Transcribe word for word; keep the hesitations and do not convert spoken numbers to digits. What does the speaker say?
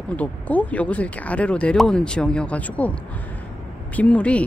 높고 여기서 이렇게 아래로 내려오는 지형이어가지고 빗물이.